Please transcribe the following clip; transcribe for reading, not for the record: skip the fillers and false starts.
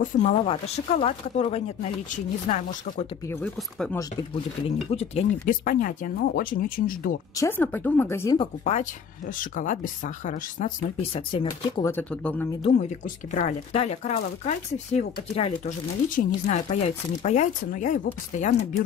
Кофе маловато. Шоколад, которого нет в наличии. Не знаю, может, какой-то перевыпуск, может быть, будет или не будет. Я не без понятия, но очень-очень жду. Честно, пойду в магазин покупать шоколад без сахара. 16057 артикул. Этот вот был на меду, мы Викуське брали. Далее, коралловый кальций. Все его потеряли тоже в наличии. Не знаю, появится, не появится, но я его постоянно беру.